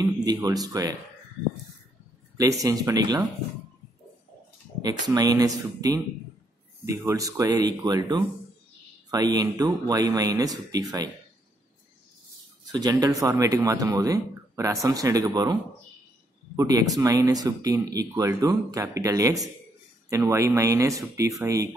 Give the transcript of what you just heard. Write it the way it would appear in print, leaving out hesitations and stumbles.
The whole square. Place change பண்ணிக்கலாம். X minus 15 the whole square equal to 5 into y minus 55. So general ஃபார்மேட்டுக்கு மாற்றும் போது ஒரு assumption எடுக்க போகிறோம். Put x minus 15 equal to capital X, then y minus 55.